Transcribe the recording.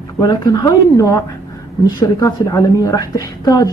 ولكن هاي النوع من الشركات العالمية راح تحتاج.